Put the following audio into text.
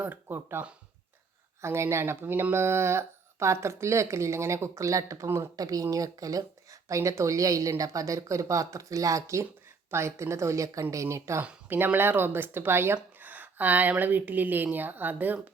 എടുക്കും കേട്ടോ. അങ്ങനെയാണ്. അപ്പം പിന്നെ നമ്മൾ പാത്രത്തിൽ വെക്കലില്ല, ഇങ്ങനെ കുക്കറിലട്ടപ്പം മുട്ട പീങ്ങി വെക്കൽ. അപ്പം അതിന്റെ തൊലി അതിലുണ്ട്. അപ്പം അതൊക്കെ ഒരു പാത്രത്തിലാക്കി പഴത്തിന്റെ തൊലിയൊക്കെ ഉണ്ടായിന് കേട്ടോ. പിന്നെ നമ്മളെ റോബസ്റ്റ് പഴം നമ്മളെ വീട്ടിലില്ലേനിയ, അത്.